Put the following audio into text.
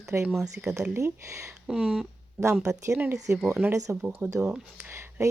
ತ್ರೈಮಾಸಿಕದಲ್ಲಿ ದಾಂಪತ್ಯ ನಡೆಸಬಹುದು.